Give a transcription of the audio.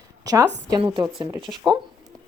Час стягнути оцим рычажком.